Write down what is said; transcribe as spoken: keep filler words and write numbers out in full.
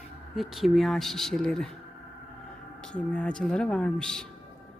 Ve kimya şişeleri. Kimyacıları varmış.